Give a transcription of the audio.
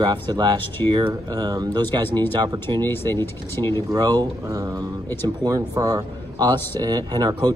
Drafted last year. Those guys need opportunities. They need to continue to grow. It's important for us and our coach.